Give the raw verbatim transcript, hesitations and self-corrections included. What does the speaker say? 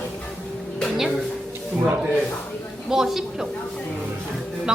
아니야? 먹어, 씹혀.